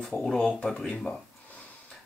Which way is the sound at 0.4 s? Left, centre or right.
Centre.